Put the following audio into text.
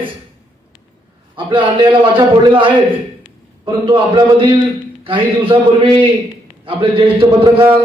आपल्या अन्यायाला वाचा फोडलेला आहे. परंतु आपल्यामधील काही दिवसापूर्वी आपले ज्येष्ठ पत्रकार.